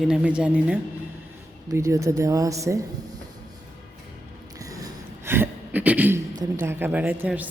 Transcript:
কিনা আমি জানি না, ভিডিওতে দেওয়া আছে। আমি ঢাকা বেড়াইতে আসছি।